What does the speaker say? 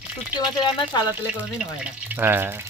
শুটকি মাছের রান্না সাদা তেলে কোনোদিন হয় না। হ্যাঁ।